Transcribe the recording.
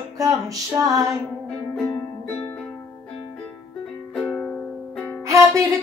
Come shine. Happy to.